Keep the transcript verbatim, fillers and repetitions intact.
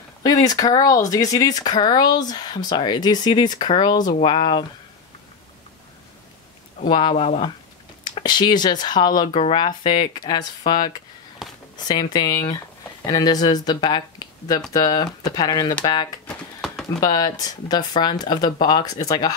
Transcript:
Look at these curls. Do you see these curls? I'm sorry. Do you see these curls? Wow. Wow, wow, wow. She's just holographic as fuck. Same thing. And then this is the back, the, the, the pattern in the back. But the front of the box is like a